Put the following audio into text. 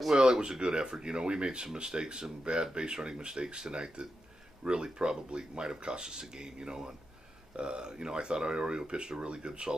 Well, it was a good effort. You know, we made some mistakes, some bad base running mistakes tonight that really probably might have cost us the game, you know. And, you know, I thought Iorio pitched a really good, solid